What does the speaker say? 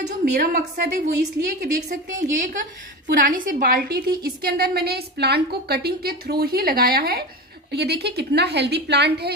जो मेरा मकसद है वो इसलिए कि देख सकते हैं ये एक पुरानी सी बाल्टी थी, इसके अंदर मैंने इस प्लांट को कटिंग के थ्रू ही लगाया है। ये देखिए कितना हेल्दी प्लांट है।